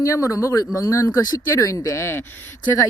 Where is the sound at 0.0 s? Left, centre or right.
Left.